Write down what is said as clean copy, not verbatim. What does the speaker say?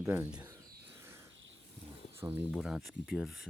Będzie. Są i buraczki pierwsze.